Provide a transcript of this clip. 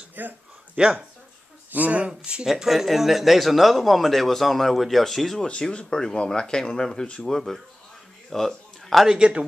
Yeah. Yeah. So she's a pretty woman. And there's another woman that was on there with y'all. She was a pretty woman. I can't remember who she was, but I didn't get to.